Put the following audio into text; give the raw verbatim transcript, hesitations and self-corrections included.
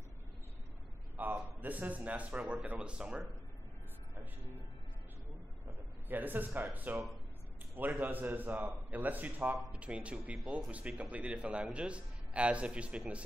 Uh, this is Nest, where I worked at over the summer. Actually, okay. Yeah, this is Skype. So what it does is uh, it lets you talk between two people who speak completely different languages as if you're speaking the same.